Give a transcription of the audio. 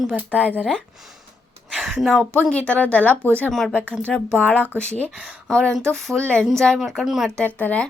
ಬರ್ತಾ ಇದ್ದಾರೆ. ನಾವು ಅಪ್ಪಂಗೆ ಈ ಥರದ್ದೆಲ್ಲ ಪೂಜೆ ಮಾಡಬೇಕಂದ್ರೆ ಭಾಳ ಖುಷಿ. ಅವರಂತೂ ಫುಲ್ ಎಂಜಾಯ್ ಮಾಡ್ಕೊಂಡು ಮಾಡ್ತಾಯಿರ್ತಾರೆ.